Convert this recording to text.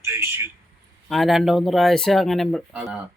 ആ 2-3 പ്രാവശ്യം അങ്ങനെ. ആ.